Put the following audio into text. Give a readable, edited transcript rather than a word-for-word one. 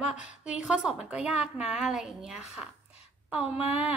ว่าเฮ้ยข้อสอบมันก็ยากนะอะไรอย่างเงี้ยค่ะ ต่อมา